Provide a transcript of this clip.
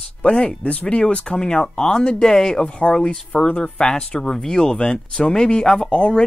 But hey, this video is coming out on the day of Harley's Further Faster reveal event, so maybe I've already